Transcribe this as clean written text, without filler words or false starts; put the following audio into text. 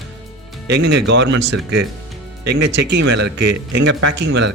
எங்கெங்கே கவர்மெண்ட்ஸ் இருக்குது, எங்கே செக்கிங் வேலை இருக்குது, எங்கே பேக்கிங் வேலை.